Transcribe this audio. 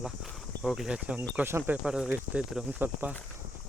ಹೋಗಲಿ ಆಚೆ. ಒಂದು ಕ್ವಶನ್ ಪೇಪರ್ ಇರ್ತಿದ್ರೆ ಒಂದು ಸ್ವಲ್ಪ.